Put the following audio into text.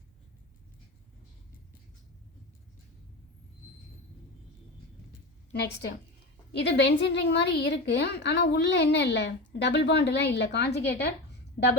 Next இது benzene ring மாதிரி இருக்குது, ஆனால் உள்ளே என்ன இல்லை, டபுள் பாண்டுலாம் இல்லை, கான்ஜுகேட்டட் டபுள்.